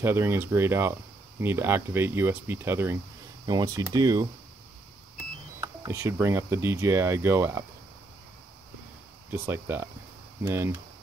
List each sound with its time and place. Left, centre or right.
0.0 s speech: centre
9.3 s speech: centre